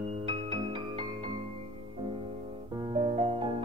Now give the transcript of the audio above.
(no speech)